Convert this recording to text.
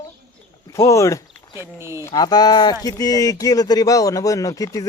फोड. त्यांनी. आता किती केलं तरी भावानं बहिण किती.